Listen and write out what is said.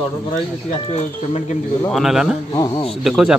Order କରାହେଇଛି, ଯେତିକି ଆସିବ ପେମେଣ୍ଟ କେମିତି କରିବ? ଅନ୍ ହେଲା ନା? ହଁ। ଦେଖାଉଛି।